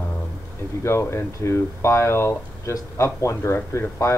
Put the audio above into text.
If you go into File, just up one directory to File.